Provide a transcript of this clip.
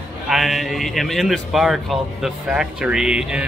I am in this bar called The Factory in